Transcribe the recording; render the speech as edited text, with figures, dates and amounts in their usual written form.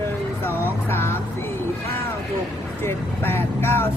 1 2 3 4 5 6 7 8 9